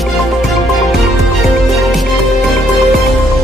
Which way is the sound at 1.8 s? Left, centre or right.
Centre.